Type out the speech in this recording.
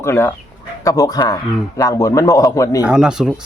กันแล้ว กับ 65 ล่างบนมันมาออกงวดนี้ เอานะ สรุป